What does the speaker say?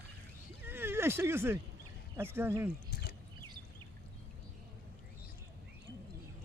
এসে গেছে আজকে।